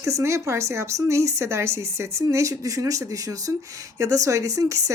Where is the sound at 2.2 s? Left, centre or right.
Right.